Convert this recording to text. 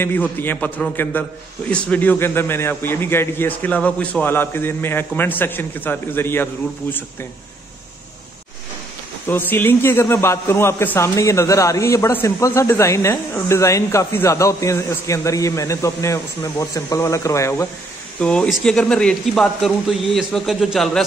भी होती हैं पत्थरों के अंदर। तो इस वीडियो के अंदर मैंने आपको ये भी गाइड किया। इसके अलावा कोई सवाल आपके ज़हन में है, कमेंट सेक्शन के साथ जरिए आप जरूर पूछ सकते हैं। तो सीलिंग की अगर मैं बात करूं, आपके सामने ये नजर आ रही है, ये बड़ा सिंपल सा डिजाइन है। डिजाइन काफी ज्यादा होते हैं इसके अंदर, ये मैंने तो अपने उसमें बहुत सिंपल वाला करवाया हुआ है। तो इसकी अगर मैं रेट की बात करूं तो ये इस वक्त जो चल रहा है।